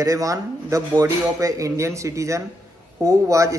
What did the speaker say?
Yerevan, the body of an Indian citizen who was